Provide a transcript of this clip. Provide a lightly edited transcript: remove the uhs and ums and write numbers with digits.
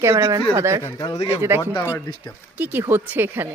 Cameraman father, এই যে দেখেন কি কি হচ্ছে এখানে।